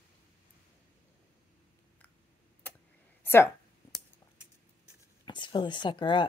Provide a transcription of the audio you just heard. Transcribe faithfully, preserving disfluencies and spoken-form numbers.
So let's fill this sucker up.